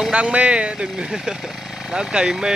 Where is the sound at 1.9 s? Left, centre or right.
Right.